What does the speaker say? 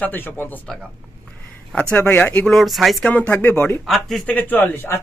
2750 টাকা। আচ্ছা ভাইয়া, এগুলোর সাইজ কেমন থাকবে বডি? 38 থেকে 44।